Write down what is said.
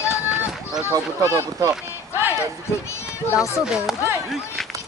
더 붙어, 더 붙어. 나서 내 얼굴?